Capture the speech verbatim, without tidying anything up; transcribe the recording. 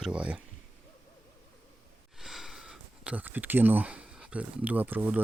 Закриваю. Так, підкинув два провода.